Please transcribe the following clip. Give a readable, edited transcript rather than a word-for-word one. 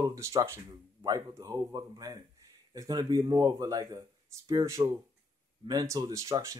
Destruction, wipe out the whole fucking planet. It's going to be more of a spiritual, mental destruction.